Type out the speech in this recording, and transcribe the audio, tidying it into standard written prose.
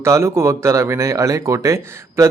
ತಾಲೂಕು ವಕ್ತಾರ ವಿನಯ್ ಹಳೇಕೋಟೆ.